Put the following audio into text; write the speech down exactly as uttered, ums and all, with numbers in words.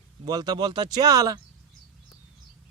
बोलता बोलता चहा आला.